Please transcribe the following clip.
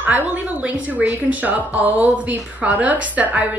I will leave a link to where you can shop all of the products that I was